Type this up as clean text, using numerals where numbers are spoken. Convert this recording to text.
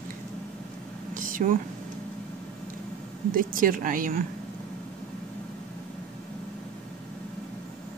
Все дотираем.